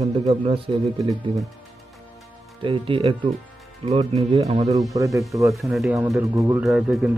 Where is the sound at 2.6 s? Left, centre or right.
Right.